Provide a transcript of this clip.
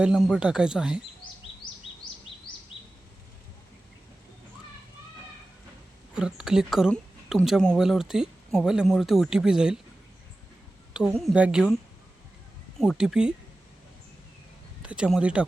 Number टाकायचा आहे. परत क्लिक करून तुमच्या मोबाईल नंबरवरती OTP जाईल, तो बॅक घेऊन OTP त्याच्यामध्ये टाकू.